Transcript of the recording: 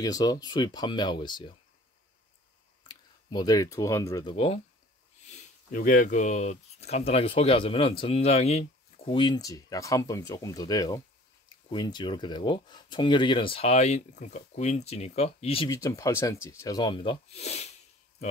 에서 수입 판매하고 있어요. 모델이 200고, 이게 그 간단하게 소개하자면은 전장이 9인치, 약 한 뼘 조금 더 돼요. 9인치 이렇게 되고, 총열이 길이는 4인, 그러니까 9인치니까 22.8cm, 죄송합니다.